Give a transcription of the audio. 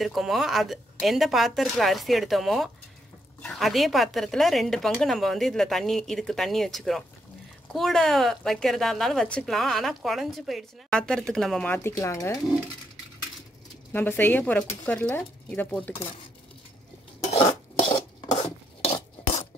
இருக்கோமோ அது எந்த பாத்திரத்தில் அரிசி எடுத்தோமோ அதே பாத்திரத்தில் 2 பங்கு நம்ம வந்து இதில் தண்ணி, இதுக்கு தண்ணி வச்சுக்கிறோம். கூட வைக்கிறதா இருந்தாலும் வச்சுக்கலாம், ஆனால் குழஞ்சி போயிடுச்சுன்னா பாத்திரத்துக்கு நம்ம மாற்றிக்கலாங்க. நம்ம செய்ய போகிற குக்கரில் இதை போட்டுக்கலாம்.